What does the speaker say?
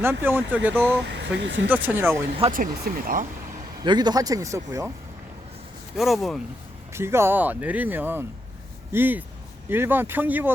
남병원 쪽에도 저기 진도천이라고 있는 하천이 있습니다. 여기도 하천이 있었고요. 여러분, 비가 내리면 이 일반 평지보다